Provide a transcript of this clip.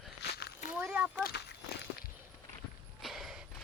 മോര് അപ്പൊ.